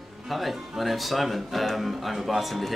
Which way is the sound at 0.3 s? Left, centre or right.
Centre.